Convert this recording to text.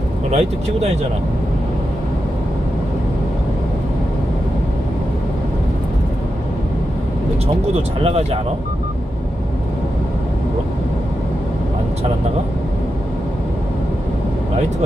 라이트 켜고 다니잖아. 근데 전구도 잘 나가지 않아? 잘 안 나가? 라이트가.